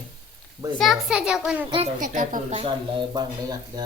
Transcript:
Socks कोण घालतं का पप्पा? काढलाय, बांगड्या घातल्या.